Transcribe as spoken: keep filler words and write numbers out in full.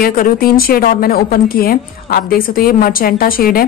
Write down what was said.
Share कर रही हूँ। तीन शेड और मैंने ओपन किए हैं, आप देख सकते हो। ये मर्चेंटा शेड है।